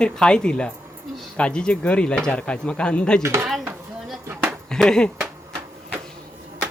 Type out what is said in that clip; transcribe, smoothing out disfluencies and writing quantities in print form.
खाय तिला काजीचे घर इला चार खायत, माका अंदाज इला. चार नाही, दोनच.